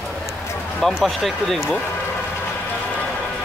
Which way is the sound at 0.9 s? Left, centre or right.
Centre.